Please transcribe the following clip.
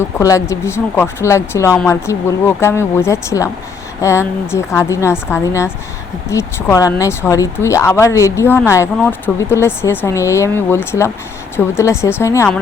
দুঃখ লাগছে, ভীষণ কষ্ট লাগছিলো আমার, কি বলবো। ওকে আমি বোঝাচ্ছিলাম যে কাঁদিনাস কাঁদিনাস, কিচ্ছু করার নাই, সরি, তুই আবার রেডি হ না, এখন ওর ছবি তোলা শেষ হয়নি। এই আমি বলছিলাম ছবি তোলা শেষ হয়নি। আমরা।